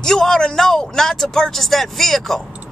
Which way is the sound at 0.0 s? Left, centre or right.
Centre.